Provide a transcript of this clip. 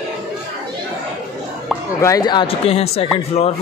तो गाइज आ चुके हैं सेकंड फ्लोर।